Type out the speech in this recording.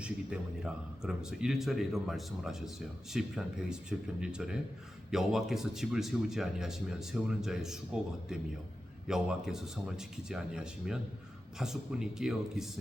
주시기 때문이라. 그러면서 1절에 이런 말씀을 하셨어요. 시편 127편 1절에 여호와께서 집을 세우지 아니하시면 세우는 자의 수고가 헛됨이요 여호와께서 성을 지키지 아니하시면 파수꾼이 깨어.